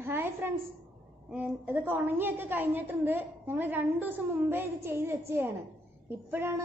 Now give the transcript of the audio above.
Hi friends, ഇതൊക്കെ ഉണങ്ങിയൊക്കെ കഴിഞ്ഞിട്ടുണ്ട്. ഞങ്ങൾ 2 ദിവസം മുമ്പേ ഇത് ചെയ്ത് വെച്ചതാണ്. ഇപ്പോഴാണ്.